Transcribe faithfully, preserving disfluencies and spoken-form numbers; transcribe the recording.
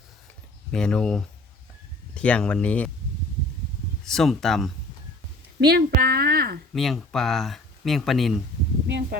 เมนูเที่ยงวันนี้ ส้มตำ เมี่ยงปลา เมี่ยงปลา เมี่ยงปลานิล เมี่ยงปลา